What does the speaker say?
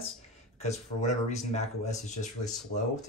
because for whatever reason, macOS is just really slow to